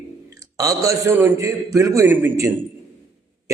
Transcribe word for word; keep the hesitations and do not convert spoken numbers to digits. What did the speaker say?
ఆకాశం నుంచి పిలుపు వినిపించింది.